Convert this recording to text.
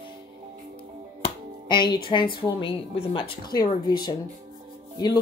And you're transforming with a much clearer vision. You're